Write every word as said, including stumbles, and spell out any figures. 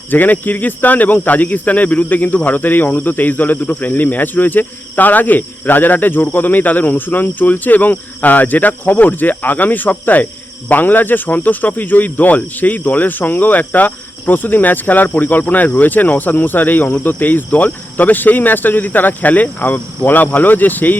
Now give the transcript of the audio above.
যেখানে কিরগিস্তান এবং তাজিকিস্তানের বিরুদ্ধে কিন্তু ভারতের এই অনূর্ধ্ব তেইশ দলের দুটো ফ্রেন্ডলি ম্যাচ রয়েছে। তার আগে রাজারহাটে জোর কদমেই তাদের অনুশীলন চলছে এবং যেটা খবর যে আগামী সপ্তাহে বাংলার যে সন্তোষ ট্রফি জয়ী দল, সেই দলের সঙ্গেও একটা প্রস্তুতি ম্যাচ খেলার পরিকল্পনায় রয়েছে নওশাদ মুসার এই অনূর্ধ্ব তেইশ দল। তবে সেই ম্যাচটা যদি তারা খেলে, বলা ভালো যে সেই